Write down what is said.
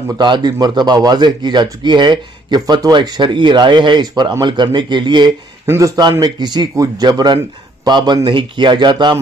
मुतअद्दिद मर्तबा वाज़ेह की जा चुकी है कि फतवा एक शरई राय है। इस पर अमल करने के लिए हिंदुस्तान में किसी को जबरन पाबंद नहीं किया जाता।